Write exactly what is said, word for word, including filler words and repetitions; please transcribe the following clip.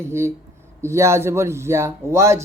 হি, ইয়া জবর ইয়া, ওয়াজ।